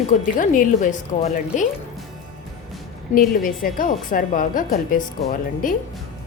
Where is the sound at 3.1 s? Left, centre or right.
Left.